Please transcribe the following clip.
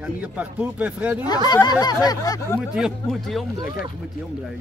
En hier een paar poep, hè, Freddy, alsjeblieft. Zeg. Je moet die omdraaien. Kijk, je moet die omdraaien.